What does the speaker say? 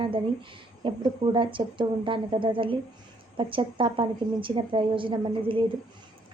ఎప్పుడు కూడా చెప్తూ ఉంటాను కదా తల్లి. పశ్చాత్తాపానికి మించిన ప్రయోజనం అనేది లేదు.